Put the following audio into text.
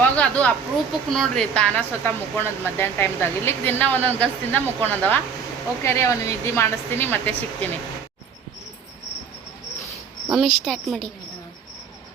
ಅವಾಗ ಅದು ಅಪರೂಪಕ್ಕೆ ನೋಡ್ರಿ ತಾನ ಸ್ವತಃ ಮುಕ್ಕೊಳೋದು ಮಧ್ಯಾಹ್ನ ಟೈಮ್ದಾಗ. ಇಲ್ಲಿಗೆ ದಿನ ಒಂದೊಂದು ಗಸ್ತಿಂದ ಮುಕ್ಕೊಳದವ. ಓಕೆ ರೀ, ಅವನು ನಿದ್ದೆ ಮಾಡಿಸ್ತೀನಿ, ಮತ್ತೆ ಸಿಗ್ತೀನಿ. ಮಮ್ಮಿ, ಸ್ಟಾರ್ಟ್ ಮಾಡಿ.